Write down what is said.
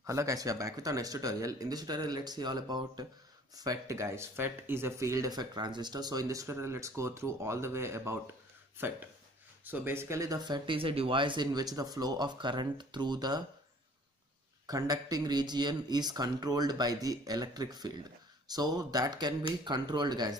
Hello guys, we are back with our next tutorial. In this tutorial, let's see all about FET guys. FET is a field effect transistor. So in this tutorial, let's go through all the way about FET. So basically the FET is a device in which the flow of current through the conducting region is controlled by the electric field. So that can be controlled guys.